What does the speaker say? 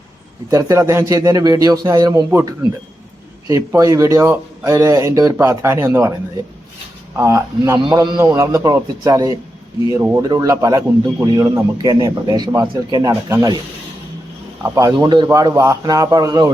ഇത്തരത്തിൽ അദ്ദേഹം ചെയ്തതിന്റെ വീഡിയോസ് ഞാൻ അതിന് മുമ്പ് ഇട്ടിട്ടുണ്ട്. പക്ഷേ ഇപ്പോൾ ഈ വീഡിയോ അതിൽ എന്റെ ഒരു പ്രാധാന്യം എന്ന് പറയുന്നത്, നമ്മളൊന്ന് ഉണർന്ന് പ്രവർത്തിച്ചാൽ ഈ റോഡിലുള്ള പല കുണ്ടും കുഴികളും നമുക്ക് തന്നെ, പ്രദേശവാസികൾക്ക് തന്നെ അടക്കാൻ കഴിയും. അപ്പോൾ അതുകൊണ്ട് ഒരുപാട് വാഹനാപകടങ്ങൾ.